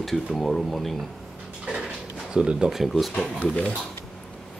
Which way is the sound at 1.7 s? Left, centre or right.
Centre.